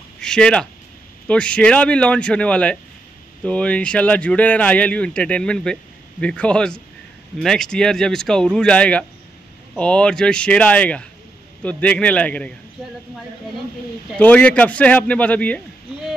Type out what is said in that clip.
शेरा, तो शेरा भी लॉन्च होने वाला है। तो इंशाल्लाह जुड़े रहना ILU entertainment पे, because next year जब इसका उरूज आएगा और जो शेरा आएगा तो देखने लायक रहेगा। तो ये कब से है अपने पास अभी ये? ये।